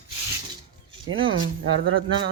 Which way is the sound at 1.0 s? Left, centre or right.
Right.